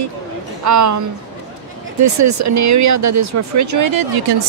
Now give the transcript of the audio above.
This is an area that is refrigerated. You can